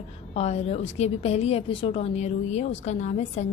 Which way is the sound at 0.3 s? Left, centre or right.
Left.